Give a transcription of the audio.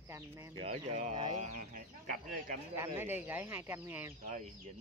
Cầm em gửi cho cầm đi, cầm nó đi, gửi 200 ngàn. Rồi.